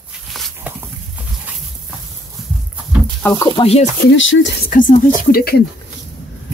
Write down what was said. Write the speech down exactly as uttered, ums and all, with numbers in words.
Aber guck mal, hier das Klingelschild, das kannst du noch richtig gut erkennen.